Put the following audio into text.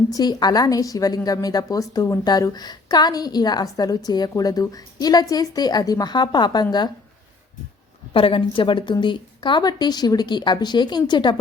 ఉంచి అలానే శివలింగం మీద పోస్తూ ఉంటారు. కానీ ఇలా అస్సలు చేయకూడదు. ఇలా చేస్తే అది మహాపాపంగా పరిగణించబడుతుంది. కాబట్టి శివుడికి అభిషేకించేటప్పుడు.